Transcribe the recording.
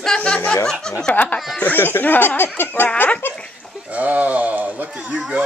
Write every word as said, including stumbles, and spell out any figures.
You gonna go? Yeah? Rock, rock, rock. Oh, look at you go.